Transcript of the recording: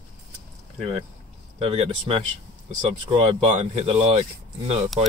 Anyway, don't forget to smash the subscribe button, hit the like, notify